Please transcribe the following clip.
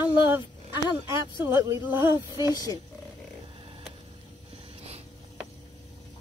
I absolutely love fishing.